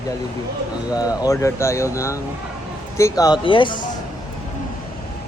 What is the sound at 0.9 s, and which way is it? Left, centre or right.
Speech, centre.